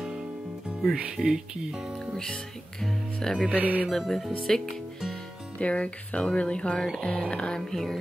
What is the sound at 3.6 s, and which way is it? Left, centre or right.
Music, right.